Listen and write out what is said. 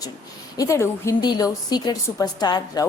ఇతడు హిందీలో secret super star.